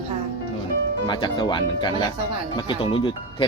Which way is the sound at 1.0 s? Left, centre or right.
Centre.